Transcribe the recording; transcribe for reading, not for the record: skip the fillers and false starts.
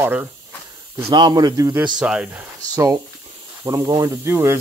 Water, because now I'm going to do this side. So what I'm going to do is